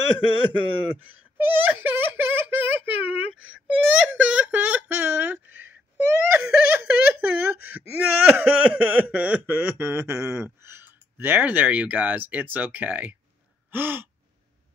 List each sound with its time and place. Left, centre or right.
0.4 s a man's voice: left
1.5 s speech: right
3.1 s wail: centre
7.2 s speech: right
9.8 s speech: right
13.7 s gasp: right